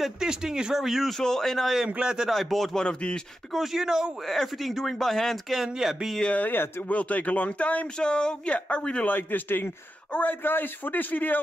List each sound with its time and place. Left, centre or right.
0.2 s speech: centre
0.7 s speech: centre
1.1 s speech: centre
2.0 s a man's voice: centre
2.2 s speech: centre
2.7 s speech: left
3.5 s speech: centre
4.6 s speech: centre
5.8 s speech: centre
6.4 s a man's voice: left
6.9 s speech: left
8.0 s speech: left
9.0 s a man's voice: left